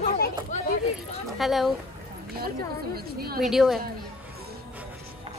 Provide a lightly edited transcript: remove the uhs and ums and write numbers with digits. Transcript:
Hello, video है।